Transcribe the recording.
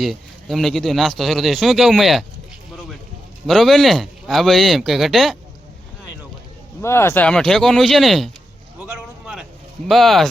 એમને કીધું નાસ્તો શરૂ થયો. શું કેવું મયા? બરોબર ને? હા ભાઈ, એમ કઈ ઘટે? બસ, હમણાં ઠેકોનું છે ને. બસ.